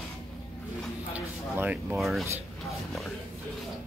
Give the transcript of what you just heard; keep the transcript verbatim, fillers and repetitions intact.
Light bars. More.